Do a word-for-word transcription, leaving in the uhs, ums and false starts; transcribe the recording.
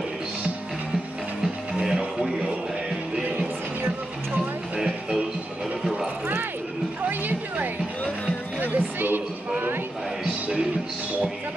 And a wheel and then See your little toy? And those in the middle go right through. Hi, how are you doing? Good to see you. Those in the middle pass through and swing.